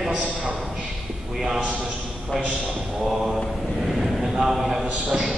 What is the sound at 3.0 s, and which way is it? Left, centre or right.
Mantra, centre.